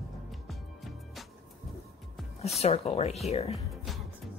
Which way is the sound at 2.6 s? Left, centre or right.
Left.